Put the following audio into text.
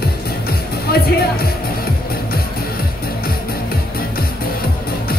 開始啦！